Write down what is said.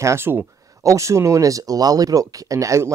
Castle, also known as Lallybroch in the